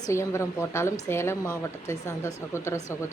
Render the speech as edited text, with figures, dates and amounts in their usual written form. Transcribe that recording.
சுயம்வரம் போட்டாலும் சேலம் மாவட்டத்தை சார்ந்த சகோதர.